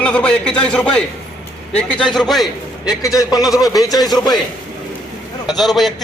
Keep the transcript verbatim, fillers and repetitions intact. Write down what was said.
पन्नास रुपये, एक्केचाळीस रुपये, एक्केचाळीस रुपये, एक्केचाळीस पन्नास रुपये, बेचाळीस रुपये, हजार रुपये, एकतीस.